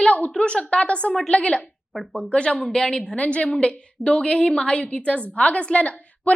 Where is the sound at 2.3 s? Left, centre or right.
Left.